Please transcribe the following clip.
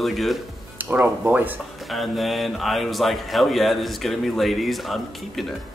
Really good. What about boys? And then I was like, hell yeah, this is getting me ladies. I'm keeping it.